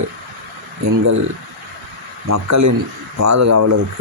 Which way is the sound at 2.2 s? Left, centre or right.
Right.